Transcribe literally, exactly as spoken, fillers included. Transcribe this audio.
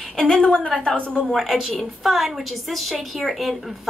And then the one that I thought was a little more edgy and fun, which is this shade here in